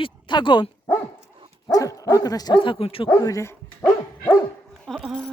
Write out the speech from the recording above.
Tagon. Arkadaşlar Tagon çok böyle. Aa.